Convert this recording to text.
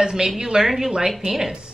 Maybe you learned you like penis.